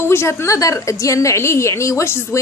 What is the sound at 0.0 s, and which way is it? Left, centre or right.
A woman's voice, left.